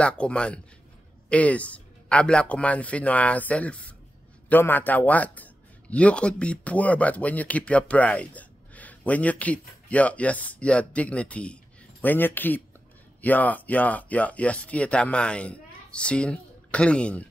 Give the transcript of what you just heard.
Black woman is a black woman fi know herself. Don't matter what. You could be poor, but when you keep your pride, when you keep your dignity, when you keep your state of mind, seen, clean.